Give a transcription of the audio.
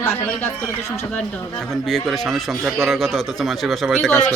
বাসা বাড়ি কাজ করে তো সংসার চালাতে হবে। এখন বিয়ে করে স্বামীর সংসার করার কথা, অথচ মানুষের বাসা বাড়িতে কাজ।